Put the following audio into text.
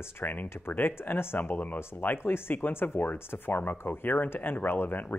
Training to predict and assemble the most likely sequence of words to form a coherent and relevant.